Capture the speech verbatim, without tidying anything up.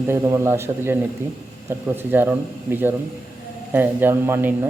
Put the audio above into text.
থেকে তোমার লা শাতেলিয়ার নীতি, তারপর হচ্ছে জারণ বিজারণ, হ্যাঁ, জারণ মান নির্ণয়।